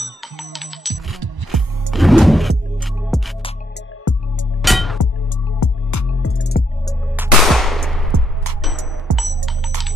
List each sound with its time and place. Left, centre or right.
0.0 s music: centre
4.1 s music: left
4.6 s music: centre
5.6 s music: left
7.2 s music: centre
9.1 s music: centre